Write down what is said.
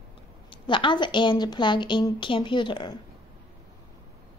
The other end plug in computer.